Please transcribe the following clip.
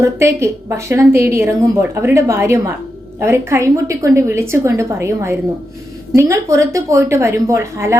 പുറത്തേക്ക് ഭക്ഷണം തേടി ഇറങ്ങുമ്പോൾ അവരുടെ ഭാര്യമാർ അവരെ കൈമുട്ടിക്കൊണ്ട് വിളിച്ചുകൊണ്ട് പറയുമായിരുന്നു, നിങ്ങൾ പുറത്തു പോയിട്ട് വരുമ്പോൾ.